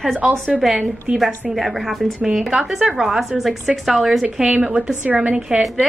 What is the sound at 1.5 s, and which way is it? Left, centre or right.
A woman's voice, centre.